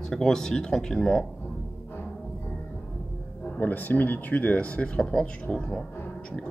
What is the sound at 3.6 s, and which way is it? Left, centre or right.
Speech, left.